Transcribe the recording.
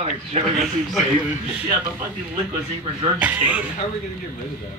That seems safe. Yeah, the fucking liquids he regurgitated. How are we gonna get rid of that?